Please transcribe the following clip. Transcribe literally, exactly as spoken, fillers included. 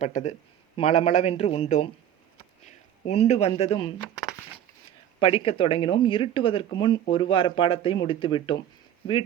பட்டது. மளமளவென்று உண்டோம். உண்டு வந்ததும் படிக்கத் தொடங்கினோம். இருட்டுவதற்கு முன் ஒரு வார பாடத்தை முடித்து விட்டோம். வீ.